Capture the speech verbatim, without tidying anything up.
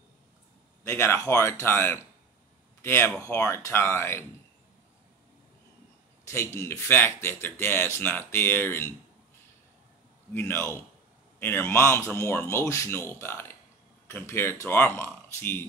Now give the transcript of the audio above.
They got a hard time. They have a hard time taking the fact that their dad's not there, and, you know, and their moms are more emotional about it compared to our moms. See,